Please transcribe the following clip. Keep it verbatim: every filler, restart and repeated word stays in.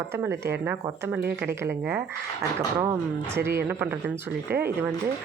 கொத்தமல்லி தேடினா கொத்தமல்லியே கிடைக்கலைங்க. அதுக்கப்புறம் சரி என்ன பண்ணுறதுன்னு சொல்லிட்டு இது வந்து.